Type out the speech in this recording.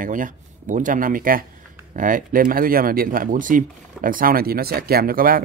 Các bác nhá, 450k. Đấy, lên mã giúp em là điện thoại 4 sim. Đằng sau này thì nó sẽ kèm cho các bác.